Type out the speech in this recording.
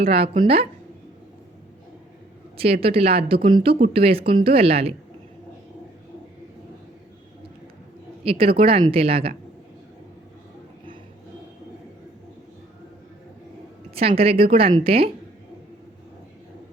రాకుండా చేతితోటి ఇలా అద్దుకుంటూ కుట్టు వేసుకుంటూ వెళ్ళాలి. ఇక్కడ కూడా అంతేలాగా చంక దగ్గర కూడా అంతే.